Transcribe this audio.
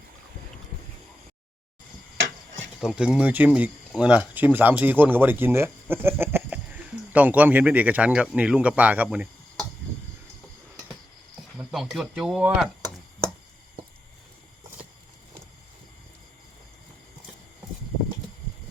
ต้องถึงมือชิมอีกนะชิม3-4คนก็บ่ได้กินเด้อ ต้องความเห็นเป็นเอกฉันท์ครับนี่ลุงกับป้าครับมื้อนี้ มันต้องจวดจวด